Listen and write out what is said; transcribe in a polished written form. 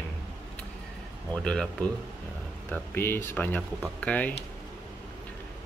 Model apa, tapi sepanjang aku pakai.